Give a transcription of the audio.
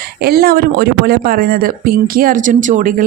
എല്ലാവരും ഒരുപോലെ പറയുന്നത് പിങ്കി അർജുൻ ജോഡികൾ.